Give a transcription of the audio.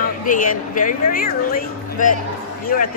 Being very, very early, but you're at the